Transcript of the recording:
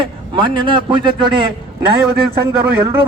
ಮಾನ್ಯನ ಪೂಜೆ ಜೋಡಿ ನ್ಯಾಯವಾದಿ ಸಂಘದವರು ಎಲ್ಲರೂ.